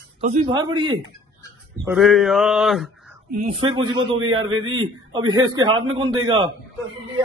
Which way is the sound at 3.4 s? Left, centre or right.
Centre.